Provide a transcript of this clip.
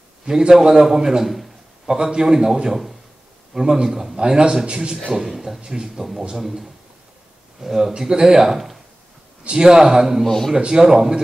비행기 타고 가다 보면은 바깥 기온이 나오죠. 얼마입니까? 마이너스 70도 됩니다. 70도 모서입니다. 기껏해야 지하 한, 뭐, 우리가 지하로 아무리